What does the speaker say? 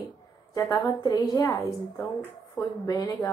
Já tava R$ 3, então foi bem legal.